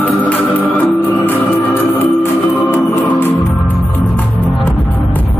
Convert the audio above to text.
(no speech)